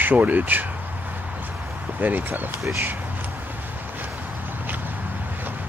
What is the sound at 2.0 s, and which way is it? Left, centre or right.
Speech, right.